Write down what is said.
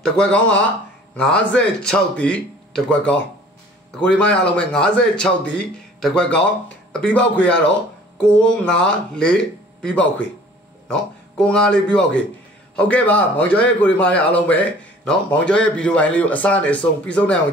တကွက်ကောင်းက56တီတကွက်ကောင်းအကိုဒီမအားလုံးပဲ56တီတကွက်ကောင်းအပီးပေါက်ခွေကတော့954ပြီးပေါက်ခွေနော်954ပြီးပေါက်ခွေဟုတ်ကဲ့ပါမောင်ကျော်ရဲ့ကိုဒီမရဲ့အားလုံးပဲနော်မောင်ကျော်ရဲ့ဗီဒီယိုပိုင်းလေးကိုအစနဲ့အဆုံးပြီးဆုံးနိုင်အောင်။